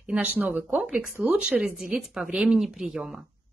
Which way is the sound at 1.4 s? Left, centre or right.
Centre.